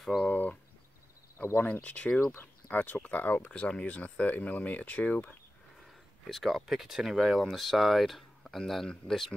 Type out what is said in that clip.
For a 1-inch tube. I took that out because I'm using a 30mm tube. It's got a Picatinny rail on the side, and then this